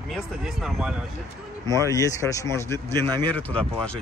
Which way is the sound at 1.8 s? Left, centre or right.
Centre.